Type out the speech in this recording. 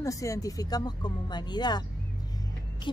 Nos identificamos como humanidad. ¿Qué